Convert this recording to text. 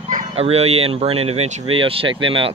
Aurelia and Brennan Adventure Videos, check them out.